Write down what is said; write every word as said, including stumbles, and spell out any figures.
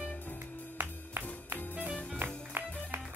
(no speech)